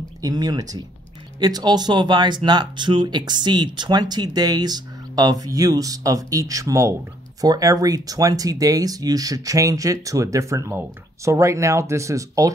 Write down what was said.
Immunity. It's also advised not to exceed 20 days of use of each mode. For every 20 days, you should change it to a different mode. So right now, this is